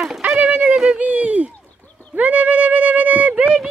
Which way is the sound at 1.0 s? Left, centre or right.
Right.